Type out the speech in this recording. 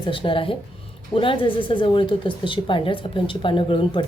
असणार आहे. उन्हाळा जसजसं जवळ येतो तसतशी पांढऱ्या चाफ्यांची पानं गळून पडतात.